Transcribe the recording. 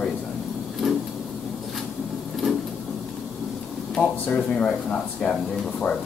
Reason. Well, serves me right for not scavenging before I